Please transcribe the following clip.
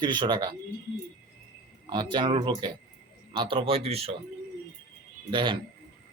3500 টাকা আমার চ্যানেল উপলক্ষে, মাত্র 3500। দেখেন।